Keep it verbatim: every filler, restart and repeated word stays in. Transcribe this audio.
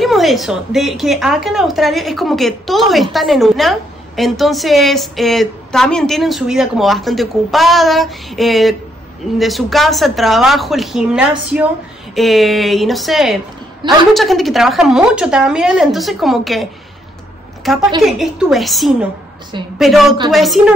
Hablemos de eso, de que acá en Australia es como que todos están en una, entonces eh, también tienen su vida como bastante ocupada, eh, de su casa, trabajo, el gimnasio, eh, y no sé, No. hay mucha gente que trabaja mucho también, entonces como que capaz que es tu vecino, Sí. Nunca pero tu te lo vecino.